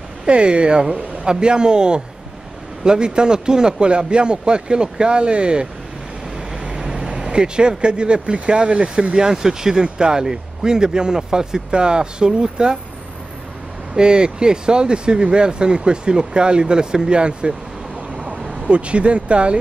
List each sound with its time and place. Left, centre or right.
0.3 s speech: right
13.9 s speech: right
18.1 s a sound: right
18.7 s speech: right